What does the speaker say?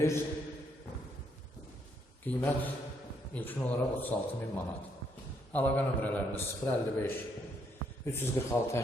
Qiymət ilkin olaraq 36 min manat. Əlaqə nömrələrimiz 055 346.